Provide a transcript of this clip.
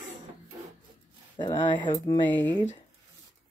that I have made.